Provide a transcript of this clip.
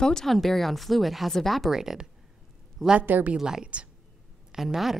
Photon baryon fluid has evaporated. Let there be light. And matter.